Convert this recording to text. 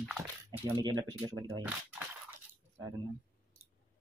ऐसी मम्मी के blood pressure की शुगर की दवाई है।